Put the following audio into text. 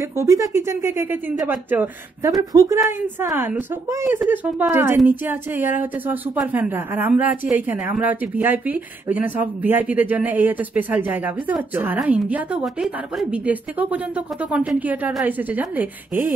কবিতা কিচেনকে কে কে চিনতে পারছো, তারপরে ফুকরা ইনসান, সবাই এসেছে, সবাই। যে নিচে আছে এরা হচ্ছে সব সুপার ফ্যানরা, আর আমরা আছি এইখানে, আমরা হচ্ছে ভিআইপি, ওই জন্য সব ভিআইপিদের জন্য এই হচ্ছে স্পেশাল জায়গা, বুঝতে পারছো? সারা ইন্ডিয়া তো বটেই, তারপরে বিদেশ থেকেও পর্যন্ত কত কন্টেন্ট ক্রিয়েটাররা এসেছে জানলে। এই।